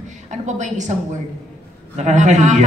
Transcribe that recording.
Ano pa ba yung isang word? Nakakahiya.